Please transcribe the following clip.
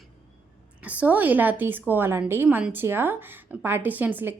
So ఇలా తీసుకోవాలండి మంచిగా పార్టిషన్స్ లెక్క.